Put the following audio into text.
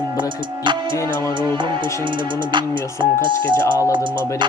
Bırakıp gittin ama ruhum peşinde, bunu bilmiyorsun. Kaç gece ağladım haberin.